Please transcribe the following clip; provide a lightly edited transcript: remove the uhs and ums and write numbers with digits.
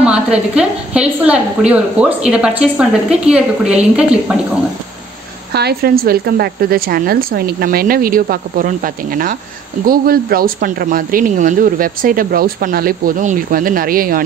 மாற்றுறதுக்கு ஹெல்ப்ஃபுல்லாக இருக்கக்கூடிய ஒரு கோர்ஸ். இதை பர்ச்சேஸ் பண்ணுறதுக்கு கீழே இருக்கக்கூடிய லிங்கை கிளிக் பண்ணிக்கோங்க. Hi friends, welcome back to the channel. So இன்றைக்கி நம்ம என்ன வீடியோ பார்க்க போகிறோம்னு பார்த்தீங்கன்னா, கூகுள் ப்ரௌஸ் பண்ணுற மாதிரி நீங்கள் வந்து ஒரு வெப்சைட்டை ப்ரௌஸ் பண்ணாலே போதும், உங்களுக்கு வந்து நிறைய